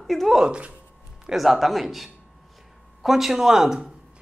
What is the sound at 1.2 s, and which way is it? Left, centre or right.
Speech, centre.